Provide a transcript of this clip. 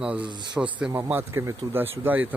що з цими матками туди-сюди і тому.